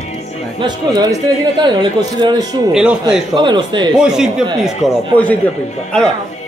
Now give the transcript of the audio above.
Ma scusa, ma le stelle di Natale non le considera nessuno. È lo stesso. Come lo stesso? Poi si infiappiscono, poi si infiappiscono. Allora,